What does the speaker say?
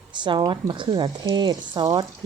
ซอสมะเขือเทศ ซอส